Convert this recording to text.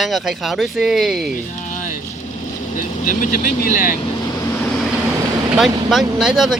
งกับไข่ขาวด้วยสิ ไม่ได้ เดี๋ยวมันจะไม่มีแรง บางไหนจะ